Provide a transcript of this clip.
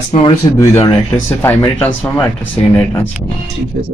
Transformer হচ্ছে দুই ধরনের, একটা হচ্ছে প্রাইমারি ট্রান্সফরমার, একটা secondary transformer. Three phase.